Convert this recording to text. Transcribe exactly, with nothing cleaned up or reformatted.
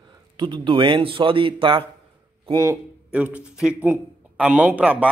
Tudo doendo, só de estar com... Eu fico com a mão para baixo.